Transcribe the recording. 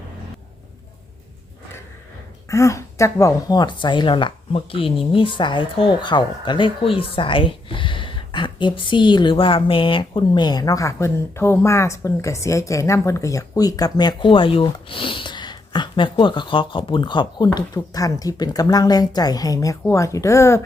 อ้าวจักเว้าฮอดไสแล้วล่ะ เมื่อกี้นี่มีสายโทรเข้าก็เลยคุยสาย FC หรือว่าแม่คุณแม่เนาะค่ะเพิ่นโทรมาเพิ่นก็เสียใจนำเพิ่นก็อยากคุยกับแม่ครัวอยู่ อ่ะแม่ครัวก็ขอขอบบุญขอบคุณทุกๆท่านที่เป็นกำลังแรงใจให้แม่ครัวอยู่เด้อ